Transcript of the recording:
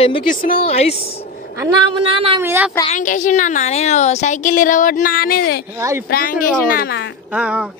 ఎందుకు ఇస్తున్నావు ఐస్? అన్న, మొన్న నా మీద ఫ్రాంక్ వేసిండు అన్న. నేను సైకిల్ ఇరగొట్టినా అని ఫ్రాంక్ వేసిండు అన్న.